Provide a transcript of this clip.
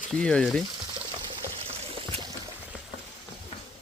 Chi ya ri.